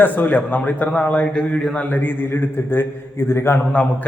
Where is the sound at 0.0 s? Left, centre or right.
Left.